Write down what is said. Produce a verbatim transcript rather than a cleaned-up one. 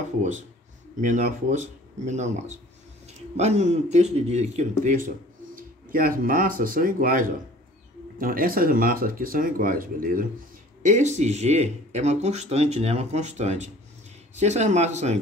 Força. Menor força, menor massa. Mas no texto ele diz aqui no texto, ó, que as massas são iguais, ó. Então, essas massas aqui são iguais, beleza? Esse G é uma constante, né? É uma constante. Se essas massas são